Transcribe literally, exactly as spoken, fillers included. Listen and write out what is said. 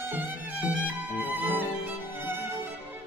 (no speech)